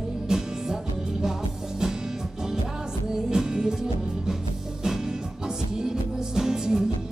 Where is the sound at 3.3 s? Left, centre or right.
Centre.